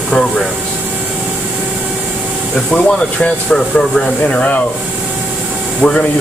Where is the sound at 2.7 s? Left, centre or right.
Centre.